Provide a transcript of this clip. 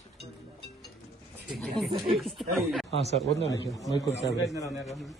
ಹಾಂ ಸರ್, ಒಂದೇ ನಿಮಿಷ, ಮೈಕೂರು ಸಾಹೇಬ್ರೆ.